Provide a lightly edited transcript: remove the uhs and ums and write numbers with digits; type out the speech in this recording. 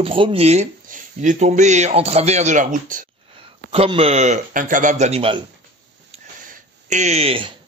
Le premier, il est tombé en travers de la route, comme un cadavre d'animal. Et